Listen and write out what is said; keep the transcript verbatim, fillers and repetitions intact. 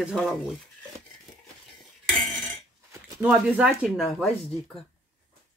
С головой. Ну, обязательно гвоздика.